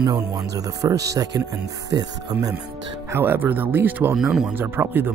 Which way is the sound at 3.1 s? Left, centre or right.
Right.